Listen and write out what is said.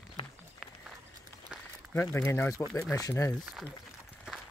I don't think he knows what that mission is. But.